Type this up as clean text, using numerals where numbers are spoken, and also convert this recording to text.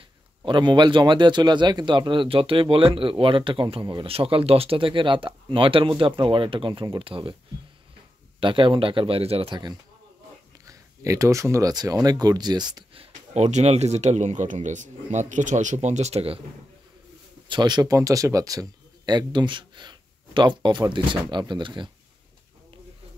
ওরা মোবাইল জমা দেওয়া চলে যায়, কিন্তু আপনারা যতই বলেন অর্ডারটা কনফার্ম হবে না। সকাল 10টা থেকে রাত 9টার মধ্যে আপনার অর্ডারটা কনফার্ম করতে হবে, ঢাকা এবং ঢাকার বাইরে যারা থাকেন। এটাও সুন্দর আছে, অনেক gorgeous, original digital lawn cotton dress, মাত্র 650 টাকা। 650-এ পাচ্ছেন, একদম টপ অফার দিচ্ছি আপনাদেরকে।